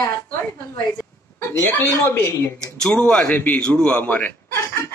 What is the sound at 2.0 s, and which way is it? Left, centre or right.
Speech, left.